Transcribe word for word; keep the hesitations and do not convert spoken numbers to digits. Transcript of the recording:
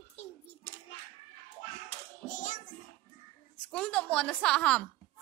School no mo na sa ham.